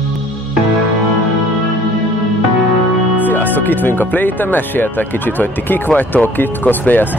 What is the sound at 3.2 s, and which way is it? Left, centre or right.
Speech, left.